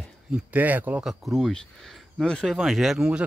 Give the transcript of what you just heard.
Enterra, coloca cruz. Não, eu sou evangélico, não usa.